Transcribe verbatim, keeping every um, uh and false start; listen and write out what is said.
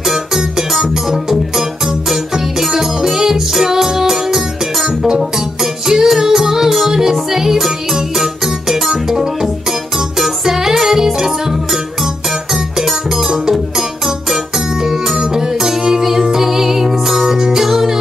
Keep me going strong. You don't wanna save me. Sad is my song. Do you believe in things that you don't